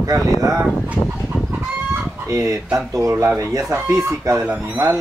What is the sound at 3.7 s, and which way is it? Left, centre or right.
Speech, right.